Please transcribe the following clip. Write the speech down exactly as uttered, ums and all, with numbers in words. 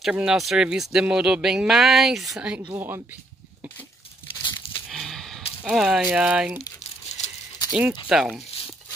Terminar o serviço demorou bem mais. Ai, Bob. Ai, ai. Então.